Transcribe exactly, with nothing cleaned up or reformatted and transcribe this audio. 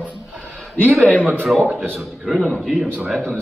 Ich werde immer gefragt, also die Grünen und ich und so weiter, und